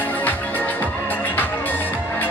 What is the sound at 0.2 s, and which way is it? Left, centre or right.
Music, left.